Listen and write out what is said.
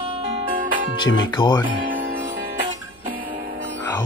Jimmy Gordon.